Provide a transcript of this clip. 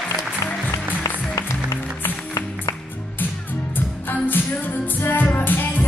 Until the terror.